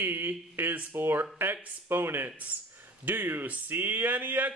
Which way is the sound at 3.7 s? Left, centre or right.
Right.